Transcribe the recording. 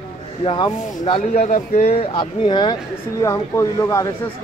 ये हम लालू यादव के आदमी हैं, इसलिए हमको ये लोग आरएसएस।